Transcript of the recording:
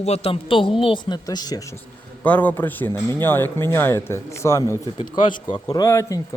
Там то глохне, то ще щось. Перша причина. Як міняєте самі оцю підкачку, акуратненько.